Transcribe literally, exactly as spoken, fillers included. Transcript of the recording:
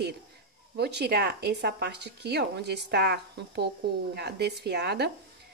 Vou tirar essa parte aqui, ó, onde está um pouco desfiada.